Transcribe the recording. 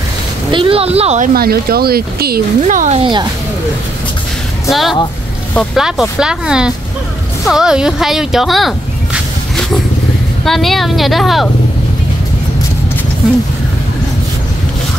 Tí lo lo mà vô chỗ người kiểu nó vậy. Đó, bọc lá nè. Ôi, hai vô chỗ hả? Là nè mình nhớ đó không?